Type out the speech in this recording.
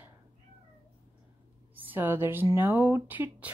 So there's no tutorial.